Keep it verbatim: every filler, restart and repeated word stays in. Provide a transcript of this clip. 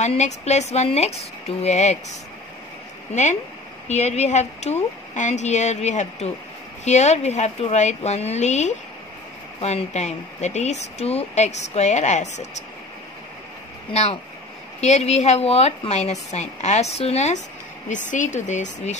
one x plus one x, two x. Then here we have two and here we have two. Here we have to write only one time, that is two x square as it. Now here we have what? Minus sign. As soon as we see to this, we